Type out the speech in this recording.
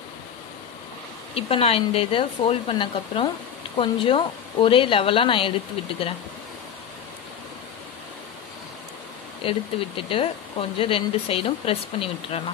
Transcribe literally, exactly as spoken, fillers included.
இப்போ நான் இந்த இதை ஃபோல்ட் பண்ணக்கப்புறம் கொஞ்சம் ஒரே லெவலாக நான் எடுத்து விட்டுக்கிறேன். எடுத்து விட்டுட்டு கொஞ்சம் ரெண்டு சைடும் ப்ரெஸ் பண்ணி விட்டுறலாம்.